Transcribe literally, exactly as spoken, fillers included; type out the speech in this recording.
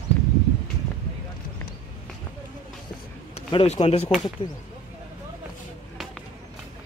Madam इसको अंदर से खोल सकते हो?